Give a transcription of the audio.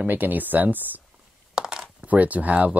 Make any sense for it to have